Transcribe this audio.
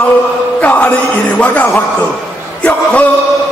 到按呢，因为我佮发哥约好。